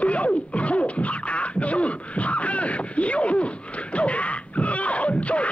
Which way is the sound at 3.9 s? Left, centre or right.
Left.